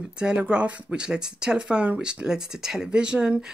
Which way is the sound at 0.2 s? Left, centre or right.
Centre.